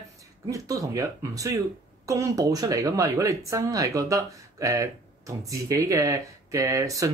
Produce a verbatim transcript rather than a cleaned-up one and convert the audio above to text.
咁亦都同樣唔需要公佈出嚟噶嘛。如果你真係覺得誒同自己嘅嘅信。